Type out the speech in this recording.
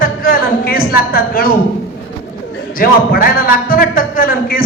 टक्कल आणि केस लागतात गळू. जेव्हा पडायला लागतं ना टक्कल आणि केस.